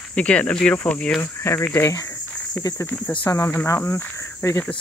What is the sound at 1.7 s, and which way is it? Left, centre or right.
Speech, left.